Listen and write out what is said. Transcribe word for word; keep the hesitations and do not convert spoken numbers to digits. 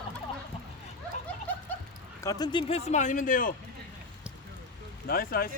같은 팀 패스만 아니면 돼요. Nice, nice.